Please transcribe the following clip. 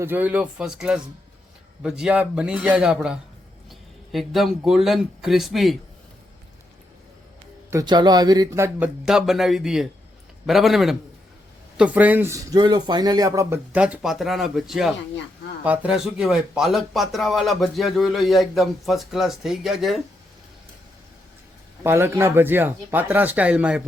તો જોઈ લો, first class ભજીયા બની ગયા છે આપણા, એકદમ ગોલ્ડન ક્રિસ્પી. તો ચાલો, આવી રીતના જ બધા બનાવી દઈએ, બરાબર ને મેડમ? તો ફ્રેન્ડ્સ, જોઈ લો, ફાઇનલી આપણા બધા જ પાતરાના ભજીયા. અહીંયા, હા. પાતરા શું કહેવાય, પાલક પાતરાવાળા ભજીયા જોઈ લો, અહીંયા એકદમ ફર્સ્ટ ક્લાસ થઈ ગયા છે. પાલકના ભજીયા પાતરા સ્ટાઇલમાં એ.